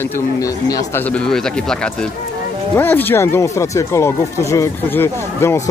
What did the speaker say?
Centrum miasta, żeby były takie plakaty. No ja widziałem demonstrację ekologów, którzy demonstrowali.